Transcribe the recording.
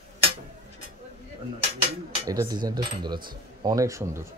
এটা ডিজাইনটা সুন্দর আছে, অনেক সুন্দর।